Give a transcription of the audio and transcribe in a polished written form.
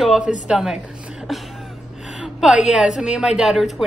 Show off his stomach. But yeah, so me and my dad are twins.